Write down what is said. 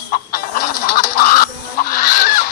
Wala na, nag-iingon daw ano.